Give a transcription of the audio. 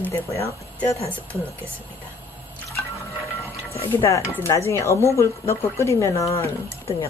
되고요. 액젓 한 스푼 넣겠습니다. 자, 여기다 이제 나중에 어묵을 넣고 끓이면은.